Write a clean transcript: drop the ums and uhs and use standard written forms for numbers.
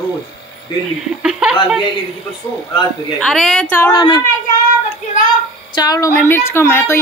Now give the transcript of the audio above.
रोज daily. कल भी आई ले थी परसों और आज फिर आई। अरे चावलों में मिर्च कम है तो।